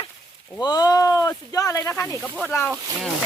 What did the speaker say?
โอ้โหสุดยอดเลยนะคะนี่ข้าวโพดเรา